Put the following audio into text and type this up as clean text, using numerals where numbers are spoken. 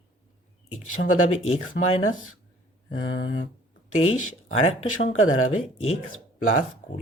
একটি সংখ্যা দাঁড়াবে এক্স মাইনাস 23, আর একটা সংখ্যা দাঁড়াবে এক্স প্লাস 20।